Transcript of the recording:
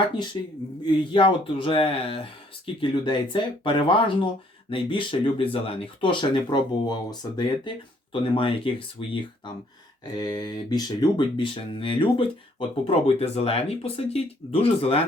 Я от вже скільки людей це переважно найбільше люблять зелений. Хто ще не пробував садити, хто не має якихось своїх там більше любить, більше не любить. От попробуйте зелений посадіть, дуже зелений.